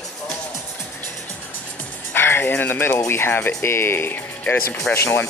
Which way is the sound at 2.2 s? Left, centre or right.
Left.